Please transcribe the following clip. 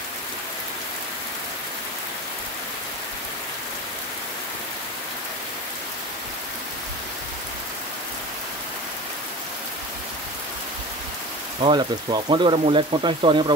Olha, pessoal, quando eu era moleque, contar uma historinha pra